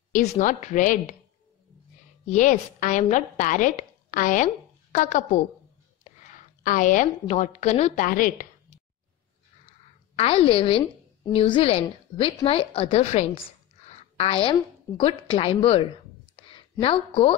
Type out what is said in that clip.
Is not red. Yes, I am not parrot. I am kakapo. I am nocturnal parrot. I live in New Zealand with my other friends. I am good climber. Now go.